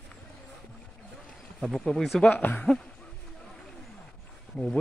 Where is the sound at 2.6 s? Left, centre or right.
Centre.